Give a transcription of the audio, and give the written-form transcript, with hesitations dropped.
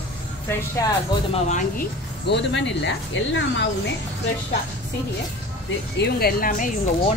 ஃப்ரெஷ்ஷாக கோதுமை வாங்கி, கோதுமைன்னு இல்லை, எல்லா மாவுமே ஃப்ரெஷ்ஷாக சிறிய இவங்க எல்லாமே இவங்க ஓன்.